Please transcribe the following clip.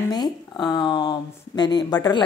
में मैंने बटर।